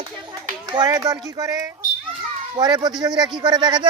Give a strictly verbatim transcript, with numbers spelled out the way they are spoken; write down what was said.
পরের দল কি করে, পরের প্রতিযোগীরা কি করে দেখা যাক।